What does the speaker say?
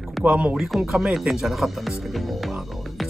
ここはもうオリコン加盟店じゃなかったんですけども、